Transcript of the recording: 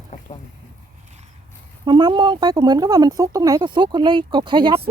มามามองไปก็เหมือนกับว่ามันซุกตรงไหนก็ซุกก็เลยก็ขยับ